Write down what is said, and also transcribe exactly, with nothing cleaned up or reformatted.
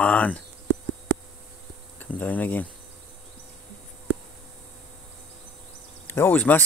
On. Come down again. They always miss.